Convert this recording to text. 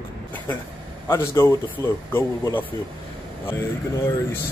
I just go with the flow, go with what I feel. You can already